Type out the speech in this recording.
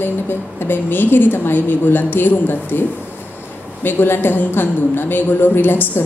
ඉන්න බෑ. හැබැයි මේකෙදි තමයි මේගොල්ලන් තේරුම් ගත්තේ. මේගොල්ලන්ට ඇහුම්කන් දුන්නා. මේගොල්ලෝ රිලැක්ස්.